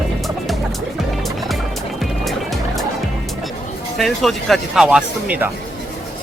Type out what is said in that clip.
센소지까지 다 왔습니다.